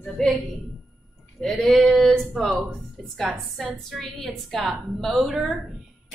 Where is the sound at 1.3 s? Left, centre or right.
Centre.